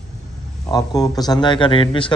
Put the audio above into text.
आपको पसंद आएगा। रेट भी इसका।